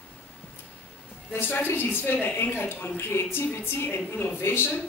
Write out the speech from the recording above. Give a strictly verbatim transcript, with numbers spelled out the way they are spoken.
The strategy is further anchored on creativity and innovation.